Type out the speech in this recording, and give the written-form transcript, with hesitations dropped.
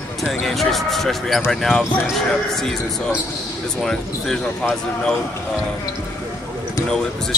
10-game stretch we have right now, finishing up the season. So just want to finish on a positive note. We know what position.